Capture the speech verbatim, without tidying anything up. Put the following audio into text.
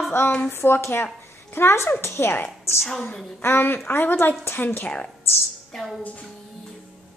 Um, four carrots. Can I have some carrots? How many? Um, I would like ten carrots. That will be.